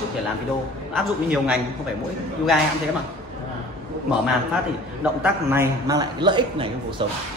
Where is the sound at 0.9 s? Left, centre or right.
Centre.